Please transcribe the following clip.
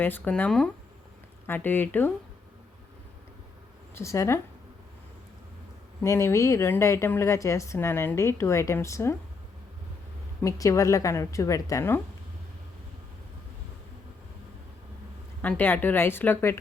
వేసుకుందాము అటు ఇటు. చూసారా, నేను ఇవి రెండు ఐటెంలుగా చేస్తున్నానండి, 2 ఐటమ్స్. మీకు చివరిలో చూపెడతాను. అంటే అటు రైస్లోకి.